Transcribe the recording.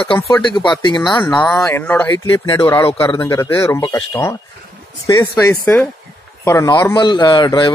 கம்ஃபர்ட்டுக்கு பார்த்தீங்கன்னா நான் என்னோட ஹைட்லேயே பின்னாடி ஒரு ஆள் உட்காருதுங்கிறது ரொம்ப கஷ்டம். Space wise for a normal driver.